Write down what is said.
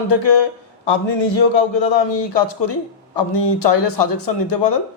থেকে আপনি নিজেও কাউকে দাদা আমি এই কাজ করি, আপনি চাইলে সাজেশন নিতে পারেন।